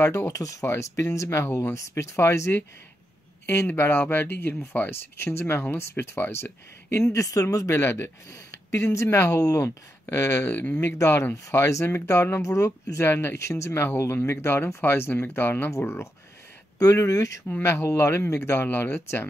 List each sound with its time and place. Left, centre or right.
0.1 s speech: left
0.7 s speech: left
7.1 s speech: left
7.7 s speech: left
9.4 s speech: left
10.1 s speech: left
12.4 s speech: left
13.0 s speech: left
16.7 s speech: left
17.6 s speech: left